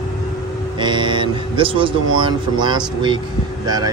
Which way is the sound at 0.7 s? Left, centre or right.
Centre.